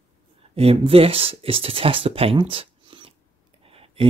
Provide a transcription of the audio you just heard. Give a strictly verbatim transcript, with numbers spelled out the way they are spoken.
Um, this is to test the paint.